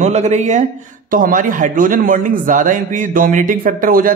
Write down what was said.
लग रही है, तो हमारी हाइड्रोजन बॉन्डिंग ज्यादा increase dominating factor हो जाती।